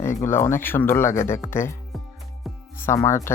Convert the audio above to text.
এগুলা অনেক সুন্দর লাগে দেখতে। সামার।